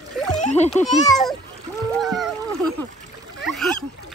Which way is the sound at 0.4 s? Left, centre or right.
Left.